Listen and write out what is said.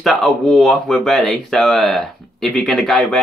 Start a war with Relly, so if you're going to go there.